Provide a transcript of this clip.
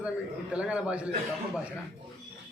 ఈ తెలంగాణ భాష లేదా తప్పు భాష?